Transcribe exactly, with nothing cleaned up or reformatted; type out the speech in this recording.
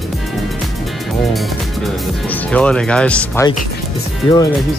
Oh, Feeling this one. He's feeling it, guys. Spike is feeling it. He's